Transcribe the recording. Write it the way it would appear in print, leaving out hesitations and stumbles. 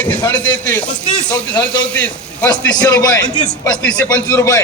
33, 34, 35, 34, 3500 रुपये, 3525 रुपये.